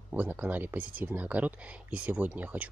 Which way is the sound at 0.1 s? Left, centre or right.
Right.